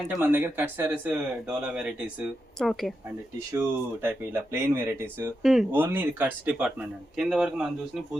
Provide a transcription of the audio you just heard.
అంటే మన దగ్గర cut saris, Dola varieties and tissue type, ఇలా plain varieties. Only ఇది కట్స్ డిపార్ట్మెంట్ అండి. కింద వరకు మనం చూసిన ఫుల్.